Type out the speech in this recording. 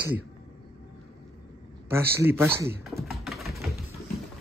Пошли. Пошли, пошли.